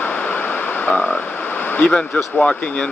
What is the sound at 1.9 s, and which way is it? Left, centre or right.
Speech, centre.